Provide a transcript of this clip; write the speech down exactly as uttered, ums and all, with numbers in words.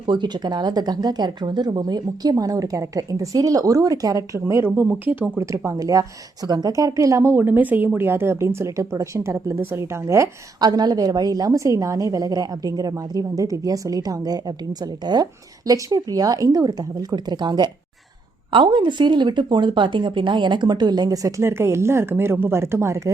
போய்கிட்டு இருக்கனால அந்த கங்கா கேரக்டர் வந்து ரொம்பவுமே முக்கியமான ஒரு கேரக்டர். இந்த சீரியலில் ஒரு ஒரு கேரக்டருக்குமே ரொம்ப முக்கியத்துவம் கொடுத்துருப்பாங்க இல்லையா? ஸோ கங்கா கேரக்டர் இல்லாமல் ஒன்றுமே செய்ய முடியாது அப்படின்னு சொல்லிட்டு ப்ரொடக்ஷன் தரப்புலேருந்து சொல்லிட்டாங்க. அதனால வேறு வழி இல்லாமல் சரி நானே விலகுறேன் அப்படிங்கிற மாதிரி வந்து திவ்யா சொல்லிட்டாங்க அப்படின்னு சொல்லிட்டு லக்ஷ்மி பிரியா இந்த ஒரு தகவல் கொடுத்துருக்காங்க. அவங்க இந்த சீரியலை விட்டு போனது பார்த்தீங்க அப்படின்னா எனக்கு மட்டும் இல்லை, இங்கே செட்டில் இருக்க எல்லாருக்குமே ரொம்ப வருத்தமாக இருக்குது.